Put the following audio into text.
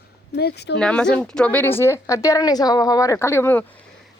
ને આમાં છે ને સ્ટ્રોબેરી છે. અત્યારે નહીં, સવારે ખાલી અમે.